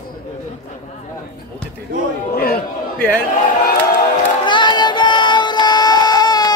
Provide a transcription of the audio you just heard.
Bien. Grande Mauro!